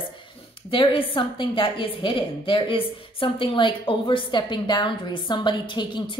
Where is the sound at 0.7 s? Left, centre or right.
Left.